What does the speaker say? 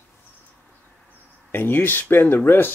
And you spend the rest